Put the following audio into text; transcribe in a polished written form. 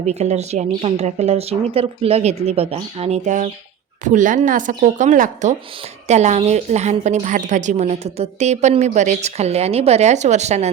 गुलाबी कलरची आणि पांढऱ्या कलरची मी तर फुलं घेतली बघा. आणि त्या फुलांना असा कोकम लागतो, त्याला आम्ही लहानपणी भातभाजी म्हणत होतो. ते पण मी बरेच खाल्ले आणि बऱ्याच वर्षानंतर.